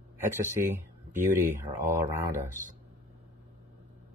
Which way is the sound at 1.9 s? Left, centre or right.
Centre.